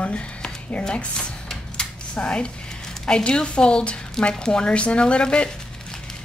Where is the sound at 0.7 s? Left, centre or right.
Centre.